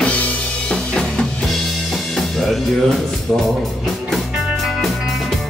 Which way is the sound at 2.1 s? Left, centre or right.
Centre.